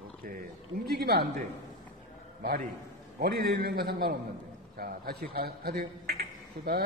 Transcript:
오케이. 움직이면 안 돼. 말이. 머리 내리는 건 상관없는데. 자, 다시 가세요. 출발.